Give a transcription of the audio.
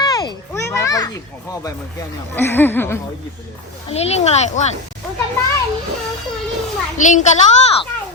อุ้ย ไม่เขาหยิบของพ่อไปเมื่อกี้เนี่ยเขาหยิบไปเลย อันนี้ลิงอะไรอ้วน อุ้ยจำได้อันนี้คือลิงเหมือน ลิงกระรอก ใช่